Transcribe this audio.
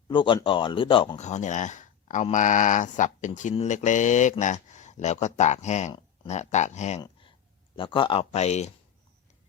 ลูกอ่อนๆหรือดอกของเขาเนี่ยนะเอามาสับเป็นชิ้นเล็กๆนะแล้วก็ตากแห้งนะตากแห้ง แล้วก็เอาไป